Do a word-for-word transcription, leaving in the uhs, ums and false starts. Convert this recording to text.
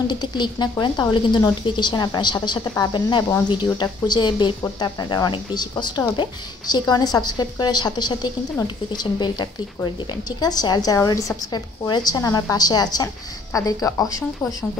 আইকনটিতে click না করেন তাহলে কিন্তু নোটিফিকেশান আপনারা সাথে সাথে পাবেন না এবং ভিডিওটা খুঁজে বের করতে আপনাদের অনেক বেশি কষ্ট হবে। সে কারণে সাবস্ক্রাইব করার সাথে সাথে কিন্তু নোটিফিকেশান বেলটা ক্লিক করে দিবেন, ঠিক আছে? আর যারা অলরেডি সাবস্ক্রাইব করেছেন, আমার পাশে আছেন, তাদেরকে অসংখ্য অসংখ্য।